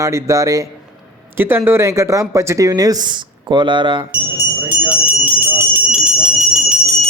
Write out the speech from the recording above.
ಮಾಡಿದ್ದಾರೆ. Kittandur Venkatram, ಪಚ್ TV news, Kolar.